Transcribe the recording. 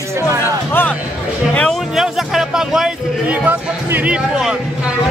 Ó, é União Jacarepaguá e Guapimirim, pô.